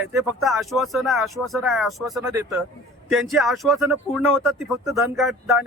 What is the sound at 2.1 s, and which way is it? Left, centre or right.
Speech, centre.